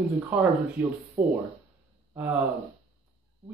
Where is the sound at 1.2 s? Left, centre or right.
Right.